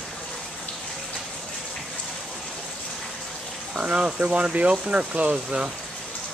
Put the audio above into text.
I don't know if they want to be open or closed though.